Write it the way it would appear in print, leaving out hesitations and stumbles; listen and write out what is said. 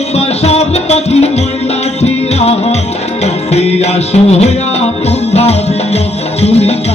বাসার পাখি ময়না টিয়া, কাছে আসো আপন ভাবিয়া তুমি।